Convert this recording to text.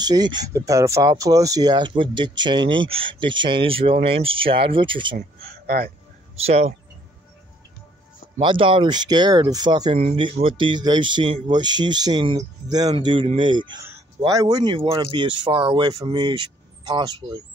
The Pedophile Pelosi Act with Dick Cheney. Dick Cheney's real name's Chad Richison. All right, so my daughter's scared of fucking what they've seen, what she's seen them do to me. Why wouldn't you want to be as far away from me as possibly?